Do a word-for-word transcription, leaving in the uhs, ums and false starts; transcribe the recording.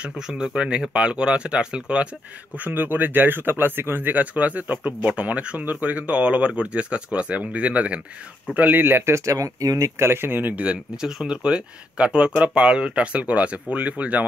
খুব সুন্দর করে নেকে পার্ল করা আছে, টার্সেল করা আছে, খুব সুন্দর করে জারি সুতা প্লাস সিকোয়েন্স দিয়ে কাজ করা আছে, top to bottom অনেক সুন্দর করে কিন্তু all over gorgeous কাজ করা আছে। এবং ডিজাইনটা দেখেন, টোটালি লেটেস্ট এবং unique collection, unique design. নিচে খুব সুন্দর করে কাটওয়ার্ক করা, পার্ল টার্সেল করা আছে, ফুললি ফুল জামা।